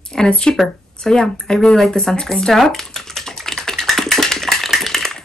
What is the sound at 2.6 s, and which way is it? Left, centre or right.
Typewriter, centre.